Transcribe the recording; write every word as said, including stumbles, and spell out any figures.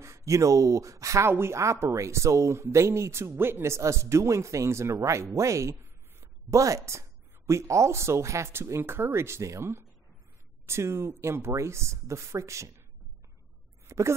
you know, how we operate. So they need to witness us doing things in the right way, but we also have to encourage them to embrace the friction. Because